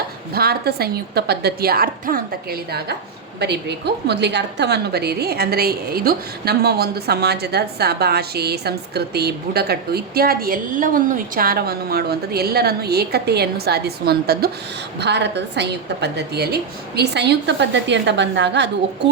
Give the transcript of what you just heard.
ಭಾರತ ಸಂಯುಕ್ತ ಪದ್ಧತಿಯ ಅರ್ಥ ಅಂತ ಕೇಳಿದಾಗ ಬರೀಬೇಕು. ಮೊದಲಿಗೆ ಅರ್ಥವನ್ನು ಬರೀರಿ. ಅಂದರೆ ಇದು ನಮ್ಮ ಒಂದು ಸಮಾಜದ ಭಾಷೆ, ಸಂಸ್ಕೃತಿ, ಬುಡಕಟ್ಟು ಇತ್ಯಾದಿ ಎಲ್ಲವನ್ನು ವಿಚಾರವನ್ನು ಮಾಡುವಂಥದ್ದು, ಎಲ್ಲರನ್ನು ಏಕತೆಯನ್ನು ಸಾಧಿಸುವಂಥದ್ದು ಭಾರತದ ಸಂಯುಕ್ತ ಪದ್ಧತಿಯಲ್ಲಿ. ಈ ಸಂಯುಕ್ತ ಪದ್ಧತಿ ಅಂತ ಬಂದಾಗ ಅದು.